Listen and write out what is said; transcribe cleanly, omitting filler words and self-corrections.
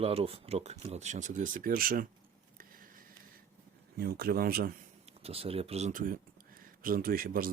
Dolarów, rok 2021. Nie ukrywam, że ta seria prezentuje się bardzo.